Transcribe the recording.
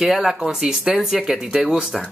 Queda la consistencia que a ti te gusta.